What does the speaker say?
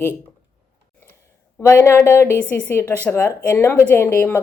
Wayanad DCC treasurer NM വിജയന്റെയും.